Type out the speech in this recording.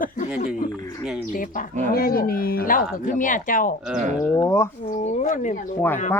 เมียอยู่นี่เมียอยู่นี่ เตะปาก เมียอยู่นี่ เล่าก็คือเมียเจ้า เออ โอ้ โอ้เนี่ย ห่วย